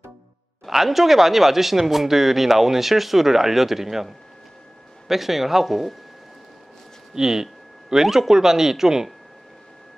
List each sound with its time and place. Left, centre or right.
0.7 s speech: centre
7.2 s speech: centre